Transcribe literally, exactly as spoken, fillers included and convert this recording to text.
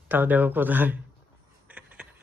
তাও দেখো কোথায়।